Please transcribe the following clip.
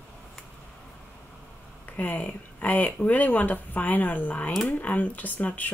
Okay, I really want a finer line. I'm just not sure.